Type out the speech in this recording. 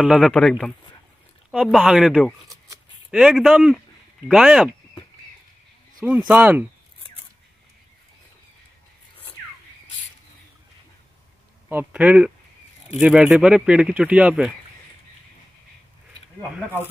लदर पर एकदम। अब भागने दो, एकदम गायब, सुनसान। और फिर ये बैठे पर पेड़ की चुटिया पे।